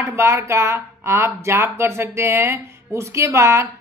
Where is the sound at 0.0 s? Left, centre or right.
Right.